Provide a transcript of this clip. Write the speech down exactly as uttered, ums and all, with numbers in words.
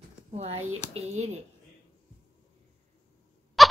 Why you eat it?